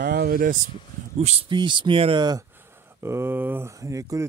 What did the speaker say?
Vede už spíš směr někudy.